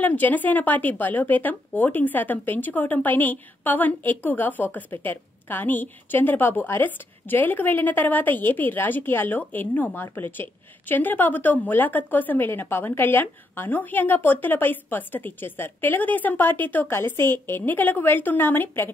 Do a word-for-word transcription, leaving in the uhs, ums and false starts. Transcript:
Janasena party బలోపేతం, voting శాతం పెంచుకోవటంపైనే పవన్ ఎక్కువగా ఫోకస్ పెట్టారు. కానీ చంద్రబాబు అరెస్ట్, జైలుకు వెళ్లిన తర్వాత ఏపీ రాజకీయాల్లో ఎన్నో మార్పులొచ్చాయి. చంద్రబాబుతో ములాఖత్ కోసం వెళ్లిన పవన్ కళ్యాణ్ అనూహ్యంగా పొత్తులపై స్పష్టత ఇచ్చేశారు. తెలుగుదేశం పార్టీతో కలిసే ఎన్నికలకు వెళ్తున్నామని ప్రకటించారు.